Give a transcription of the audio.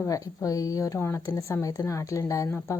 ഇപ്പോൾ ഈ ഒരു ഓണത്തിന്റെ സമയത്ത് നാട്ടിലുണ്ടായിരുന്നു. അപ്പോൾ.